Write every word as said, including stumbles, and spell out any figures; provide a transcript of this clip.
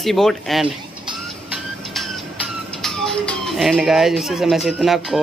Boat and and guys उसी समय से इतना।